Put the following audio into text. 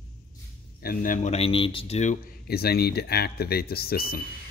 And then what I need to do is I need to activate the system.